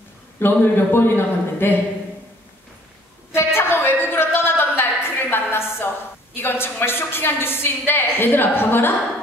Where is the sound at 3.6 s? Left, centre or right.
Left.